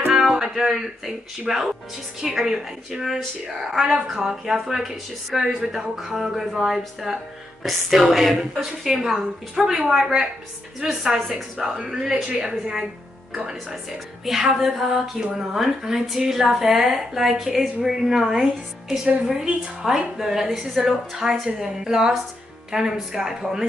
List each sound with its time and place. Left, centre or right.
0.1 s a woman's voice: centre
7.1 s a woman's voice: right
7.6 s a woman's voice: centre
11.1 s speech: centre
11.5 s a woman's voice: centre
14.6 s a woman's voice: centre